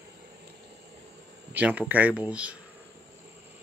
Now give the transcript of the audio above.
Jumper cables.